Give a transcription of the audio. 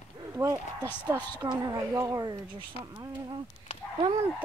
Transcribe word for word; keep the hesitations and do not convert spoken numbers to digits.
What the stuff's grown in our yards or something. I don't know. But I'm gonna.